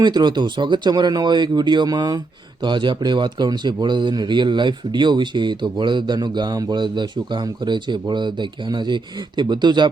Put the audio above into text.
મિત્રો, તો સ્વાગત છે અમારા નવા એક વિડીયોમાં. તો આજે આપણે વાત કરવાની છે ભોળાદાદાની real life video વિશે. તો ભોળાદાદાનું ગામ, ભોળાદાદા શું કામ કરે છે, ભોળાદાદા ક્યાંના છે, તે બધું જ.